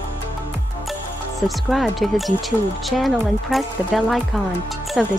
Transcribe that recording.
Subscribe to his YouTube channel and press the bell icon so that